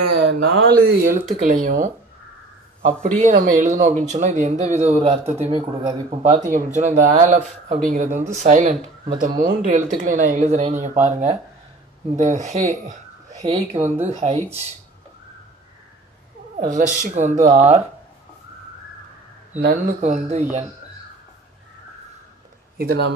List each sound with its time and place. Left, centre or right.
0.2 s speech: right
2.8 s speech: right; by 5.9 s centre
6.2 s speech: right
16.7 s speech: right
19.6 s speech: right